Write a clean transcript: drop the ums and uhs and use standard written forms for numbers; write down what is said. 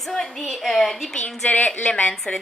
Di dipingere le mensole.